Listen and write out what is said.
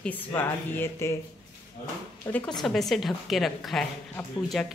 पिसवा दिए थे। और देखो सब ऐसे ढक के रखा है। अब पूजा के।